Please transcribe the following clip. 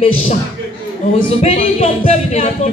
Méchants. Bénis ton peuple et accomplis.